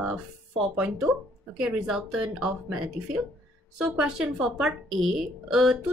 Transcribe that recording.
4.2, okay, resultant of magnetic field. So question for part A, a 2